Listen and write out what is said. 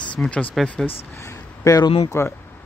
Muchas veces, pero nunca.